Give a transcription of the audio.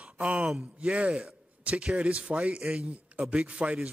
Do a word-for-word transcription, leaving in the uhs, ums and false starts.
Um, yeah, take care of this fight, and a big fight is.